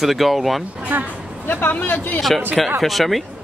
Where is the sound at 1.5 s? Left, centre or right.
Left.